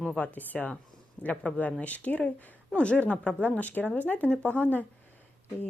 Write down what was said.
Вмиватися для проблемної шкіри. Ну, жирна проблемна шкіра, ви знаєте, непогане. І